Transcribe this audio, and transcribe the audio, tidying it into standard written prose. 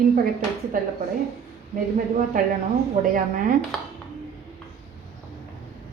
பின்பக்கத்தை வச்சு தள்ள போகிறேன். மெது மெதுவாக தள்ளணும், உடையாமல்.